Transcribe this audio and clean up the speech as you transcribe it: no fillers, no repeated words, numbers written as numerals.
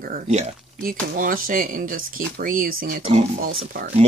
Yeah. You can wash it and just keep reusing it till it falls apart.